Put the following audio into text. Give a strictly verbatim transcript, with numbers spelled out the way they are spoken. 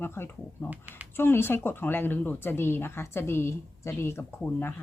ไม่ค่อยถูกเนาะช่วงนี้ใช้กฎของแรงดึงดูดจะดีนะคะ จะดีจะดีกับคุณนะคะ